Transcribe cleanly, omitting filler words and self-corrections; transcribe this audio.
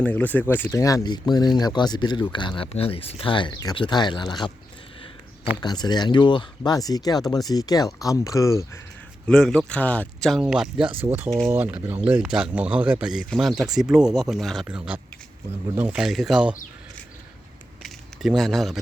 หนึ่งรู้สึกว่าสิไปงานอีกมือนึงครับก่อนสิปิดฤดูกาลครับงานอีกสุดท้ายเกือบสุดท้ายแล้วล่ะครับ ทำการแสดงอยู่บ้านสีแก้วตำบลสีแก้วอำเภอ เลิงนกทาจังหวัดยะโสธรครับพี่น้องเลิงจากหมองเขาเคยไปอีกประมาณจัก10 โลว่าเพิ่นว่าครับพี่น้องครับบุญบั้งไฟคือเก่า ทีมงานเฮากับไป